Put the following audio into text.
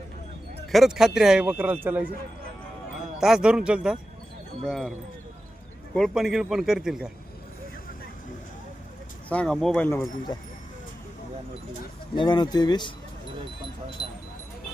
खरंच खात्री आहे वकराला चालायची? तास धरून चलतात. बरं बरं. कोळपण गिळपण करतील का? सांगा मोबाईल नंबर तुमचा. 9923.